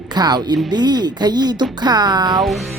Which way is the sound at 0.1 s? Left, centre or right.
Right.